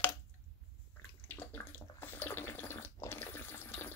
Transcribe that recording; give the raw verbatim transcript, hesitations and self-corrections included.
(no speech)